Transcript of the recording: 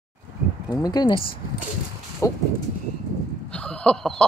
Oh my goodness. Oh.